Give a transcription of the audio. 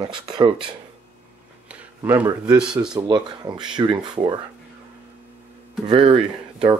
Next coat. Remember, this is the look I'm shooting for. Very dark.